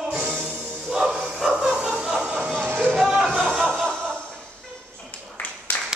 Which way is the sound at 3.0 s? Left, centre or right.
Centre.